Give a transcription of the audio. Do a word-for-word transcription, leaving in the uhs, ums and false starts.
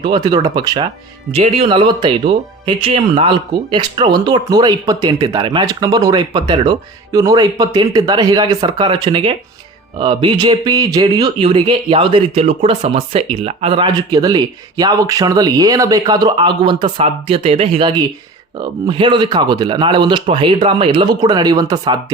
ಅತಿ ದೊಡ್ಡ ಪಕ್ಷ. J D U ನಲವತ್ತೈದು, ಎಚ್ ಎಂ ನಾಲ್ಕು, ಎಕ್ಸ್ಟ್ರಾ ಒಂದು, ಒಟ್ಟು ನೂರ ಇಪ್ಪತ್ತೆಂಟಿದ್ದಾರೆ. ಮ್ಯಾಜಿಕ್ ನಂಬರ್ ನೂರ ಇಪ್ಪತ್ತೆರಡು, ಇವು ನೂರ ಇಪ್ಪತ್ತೆಂಟಿದ್ದಾರೆ. ಹೀಗಾಗಿ ಸರ್ಕಾರ ರಚನೆಗೆ B J P, J D U ಇವರಿಗೆ ಯಾವುದೇ ರೀತಿಯಲ್ಲೂ ಕೂಡ ಸಮಸ್ಯೆ ಇಲ್ಲ. ಆದರೆ ರಾಜಕೀಯದಲ್ಲಿ ಯಾವ ಕ್ಷಣದಲ್ಲಿ ಏನು ಬೇಕಾದರೂ ಆಗುವಂಥ ಸಾಧ್ಯತೆ ಇದೆ. ಹೀಗಾಗಿ ಅಮ್, ಹೇಳೋದಕ್ಕಾಗೋದಿಲ್ಲ. ನಾಳೆ ಒಂದಷ್ಟು ಹೈಡ್ರಾಮಾ ಎಲ್ಲವೂ ಕೂಡ ನಡೆಯುವಂಥ ಸಾಧ್ಯತೆ.